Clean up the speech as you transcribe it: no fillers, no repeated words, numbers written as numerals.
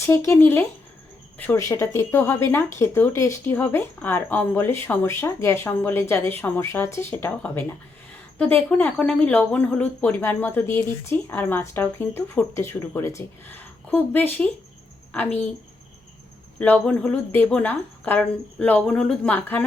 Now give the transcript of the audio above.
ছেঁকে নিলে সর্ষেটা তেতো হবে না, খেতেও টেস্টি হবে, আর অম্বলের সমস্যা, গ্যাস অম্বলের যাদের সমস্যা আছে সেটাও হবে না। তো দেখুন এখন আমি লবণ হলুদ পরিমাণ মতো দিয়ে দিচ্ছি, আর মাছটাও কিন্তু ফুটতে শুরু করেছে। খুব বেশি আমি লবণ হলুদ দেব না, কারণ লবণ হলুদ মাখানো।